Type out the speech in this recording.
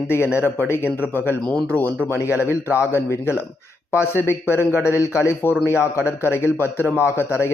இந்திய நேரப்படி இன்று பகல் 3:01 மணியளவில் டிராகன் விண்கலம் பசிபிக் பெருங்கடலில் கலிபோர்னியா கடற்கரையில் பத்திரமாக.